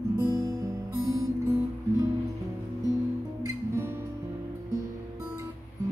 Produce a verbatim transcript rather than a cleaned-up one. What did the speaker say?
(no speech)